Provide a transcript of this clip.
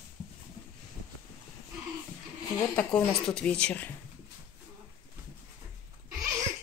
И вот такой у нас тут вечер.